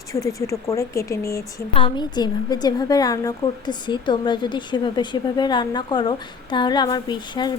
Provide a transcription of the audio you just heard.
ছোট ছোট করে কেটে নিয়েছি। আমি যেভাবে যেভাবে রান্না করতেছি, তোমরা যদি সেভাবে সেভাবে রান্না করো তাহলে আমার বিশ্বাস।